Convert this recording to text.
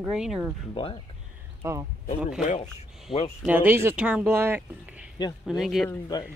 Green or black? Oh, those are Welsh. Now these will turn black. Yeah, when they get.